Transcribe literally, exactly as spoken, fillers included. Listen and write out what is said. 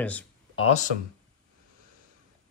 Is awesome.